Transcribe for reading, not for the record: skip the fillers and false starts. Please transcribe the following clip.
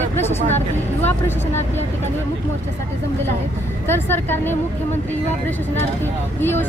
प्रशिक्षणार्थी, युवा प्रशिक्षणार्थी या ठिकाणी मूक मोर्चासाठी जमलेले आहेत. तर सरकारने मुख्यमंत्री युवा प्रशिक्षणार्थी ही योजना.